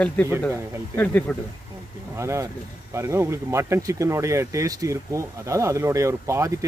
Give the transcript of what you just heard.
Healthy food தான், healthy food தான். Okay. ஆனால் பாருங்க, உங்களுக்கு மட்டன் சிக்கனோடைய டேஸ்ட் இருக்கும். அதாவது அதனுடைய ஒரு பாதி.